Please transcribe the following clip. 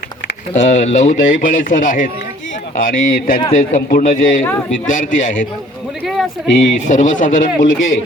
लहू दहीफळे सर आहेत आणि त्यांचे संपूर्ण जे विद्यार्थी आहेत, ही सर्वसाधारण मुलगे.